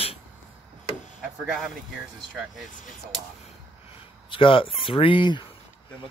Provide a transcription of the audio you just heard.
I forgot how many gears this track. It's a lot. It's got three.